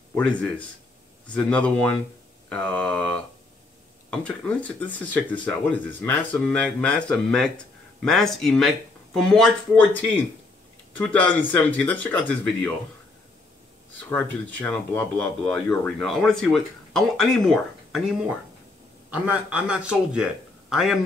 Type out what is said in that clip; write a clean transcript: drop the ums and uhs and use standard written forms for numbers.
What is this? This is another one. I'm checking. Let's just check this out. What is this? Mass Effect from March 14th, 2017. Let's check out this video. Subscribe to the channel, blah, blah, blah. You already know. I want to see what... I need more. I need more. I'm not sold yet. I am.